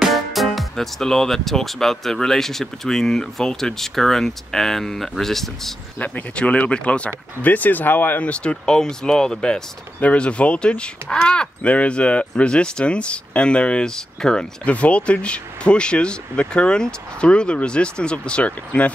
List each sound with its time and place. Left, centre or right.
0.0 s speech: centre
5.9 s speech: left
8.2 s speech: left